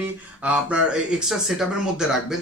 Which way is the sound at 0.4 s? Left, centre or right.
Centre.